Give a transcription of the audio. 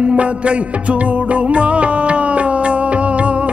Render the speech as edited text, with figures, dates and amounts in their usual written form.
జన్మకై చూడుమా.